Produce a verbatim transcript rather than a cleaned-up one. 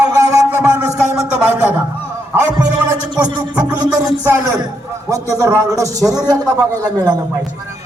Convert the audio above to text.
गावातला माणूस काय म्हणतो माहिती आहे का? अहो, पैलवानाची कुस्ती चुकली तरी चालेल, पण त्याचं रांगड शरीर एकदा बघायला मिळालं पाहिजे.